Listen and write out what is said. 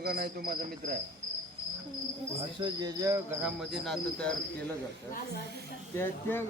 नाही, तो माझा मित्र आहे. असं जे ज्या घरामध्ये नातं तयार केलं जातं त्या त्या.